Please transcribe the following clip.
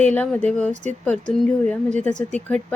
तेलामध्ये व्यवस्थित परतून घेऊया, म्हणजे त्याचं तिखट.